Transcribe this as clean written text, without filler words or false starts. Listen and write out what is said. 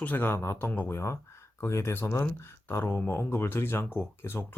추세가 나왔던 거고요. 거기에 대해서는 따로 뭐 언급을 드리지 않고 계속.